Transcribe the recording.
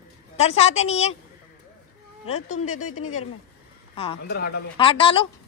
तरसाते नहीं है। तुम दे दो इतनी देर में। हाँ अंदर हाथ डालो, हाथ डालो।